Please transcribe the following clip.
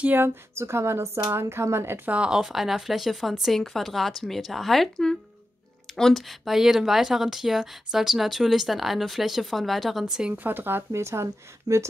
Tier, so kann man das sagen, kann man etwa auf einer Fläche von 10 Quadratmeter halten. Und bei jedem weiteren Tier sollte natürlich dann eine Fläche von weiteren 10 Quadratmetern mit